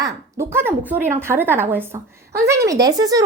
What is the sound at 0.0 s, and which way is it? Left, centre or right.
Speech, centre.